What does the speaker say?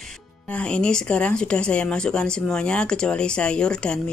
Nah, ini sekarang sudah saya masukkan semuanya kecuali sayur dan mie.